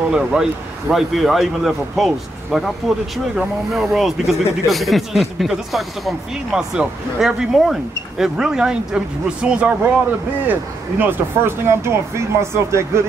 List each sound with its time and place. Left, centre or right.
0.1 s speech: centre; by 13.0 s right